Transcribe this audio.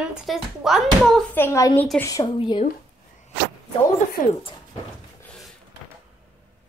And there's one more thing I need to show you. It's all the food.